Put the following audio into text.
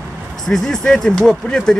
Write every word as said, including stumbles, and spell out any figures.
В связи с этим было принято.